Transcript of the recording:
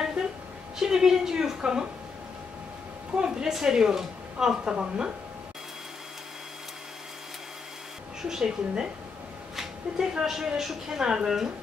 Şimdi birinci yufkamı komple seriyorum alt tabanına. Şu şekilde. Ve tekrar şöyle şu kenarlarını.